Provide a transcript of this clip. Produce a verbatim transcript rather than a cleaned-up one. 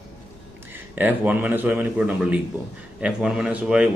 F one minus Y মানে পুরোটা আমরা লিখবো F one minus Y.